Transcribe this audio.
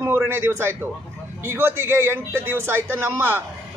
ಮೂರನೇ ದಿವಸ ಆಯಿತು. ಇವತ್ತಿಗೆ 8 ದಿವಸ ಆಯ್ತು ನಮ್ಮ.